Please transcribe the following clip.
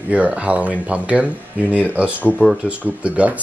Your Halloween pumpkin. You need a scooper to scoop the guts.